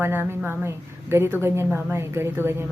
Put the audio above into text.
Namin, mama eh. Ganito, ganyan, mama eh. Ganito, ganyan.